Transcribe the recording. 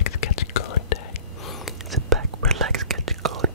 Catch contact. Sit back, relax, catch contact.